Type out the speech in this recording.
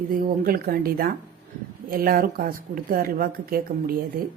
இது உங்களுக்காண்டி தான். எல்லாரும் காசு கொடுத்து அருள்வாக்கு கேட்க முடியாது.